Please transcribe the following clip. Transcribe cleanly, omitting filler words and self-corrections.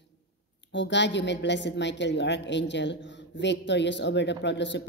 O God, you made blessed Michael, your archangel, victorious over the proud Lucifer.